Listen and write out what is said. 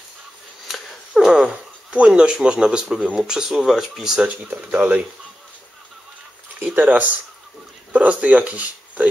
No, płynność można bez problemu przesuwać, pisać i tak dalej. I teraz prosty jakiś tutaj.